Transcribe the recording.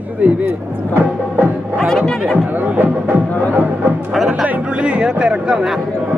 അതല്ല, അതിന്റെ ഉള്ളിൽ ഇങ്ങനെ തിരക്കാണ്.